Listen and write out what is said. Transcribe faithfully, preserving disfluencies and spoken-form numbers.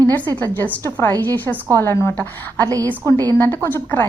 Minutes ఇట్లా just fry చేసేసుకోవాలన్నమాట. అట్లా వేసుకుంటే ఏంటంటే కొంచెం.